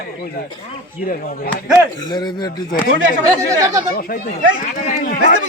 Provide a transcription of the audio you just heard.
ধরবি 125।